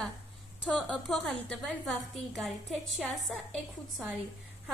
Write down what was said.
Փող եմ տվել, վախտին կարի, թե չի ասա, էգուց արի։